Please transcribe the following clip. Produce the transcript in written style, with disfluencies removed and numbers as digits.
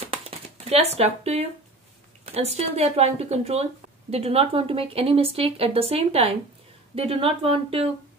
They are stuck to you and still they are trying to control. They do not want to make any mistake. At the same time, they do not want to